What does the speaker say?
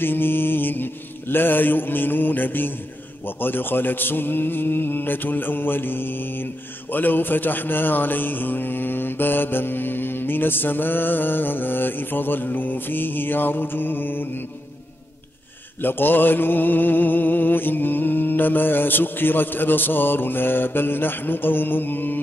مجرمين لا يؤمنون به وقد خلت سنة الأولين. ولو فتحنا عليهم بابا من السماء فظلوا فيه يعرجون لقالوا إنما سكرت أبصارنا بل نحن قوم.